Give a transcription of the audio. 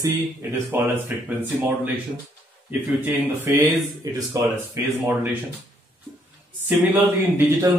It is called as frequency modulation. If you change the phase, it is called as phase modulation. Similarly, in digital